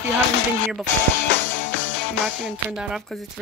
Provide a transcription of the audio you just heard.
If you haven't been here before. I'm actually gonna turn that off because it's